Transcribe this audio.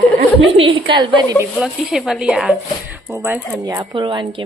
Bini Kalbari ni vlog tisai paliya ang. Mobile hamya aphuru ani.